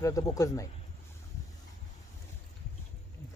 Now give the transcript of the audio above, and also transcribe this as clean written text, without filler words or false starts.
तर भूकच नाही.